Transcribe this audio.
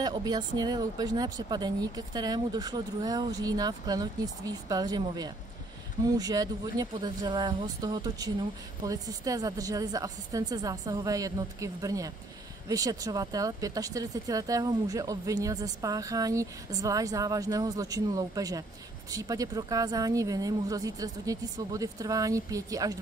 Objasnili loupežné přepadení, ke kterému došlo 2. října v klenotnictví v Pelhřimově. Muže, důvodně podezřelého z tohoto činu, policisté zadrželi za asistence zásahové jednotky v Brně. Vyšetřovatel 45letého muže obvinil ze spáchání zvlášť závažného zločinu loupeže. V případě prokázání viny mu hrozí trest odnětí svobody v trvání 5 až